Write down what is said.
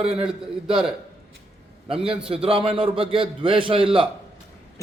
ಏನು ಹೇಳ್ತಾ ಇದ್ದಾರೆ, ನಮಗೇನು ಸಿದ್ದರಾಮಯ್ಯನವ್ರ ಬಗ್ಗೆ ದ್ವೇಷ ಇಲ್ಲ.